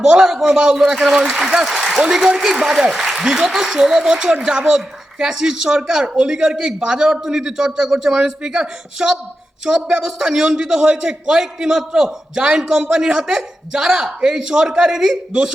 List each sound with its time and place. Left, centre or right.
0.0 s speech: centre